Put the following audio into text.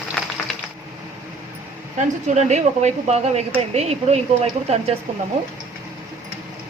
Friends చూడండి, ఒకవైపు బాగా వేగిపోయింది. ఇప్పుడు ఇంకో వైపు టర్న్ చేసుకుందాము.